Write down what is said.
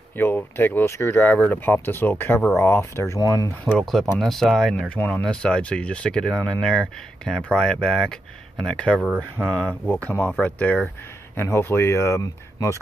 You'll take a little screwdriver to pop this little cover off. There's one little clip on this side and there's one on this side, so you just stick it down in there, kind of pry it back, and that cover will come off right there. And hopefully most